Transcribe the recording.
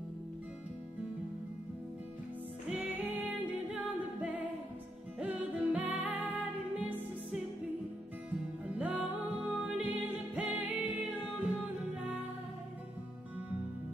Standing on the banks of the mighty Mississippi, alone in the pale moonlight.